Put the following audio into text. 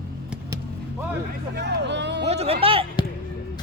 보여줘 왼발.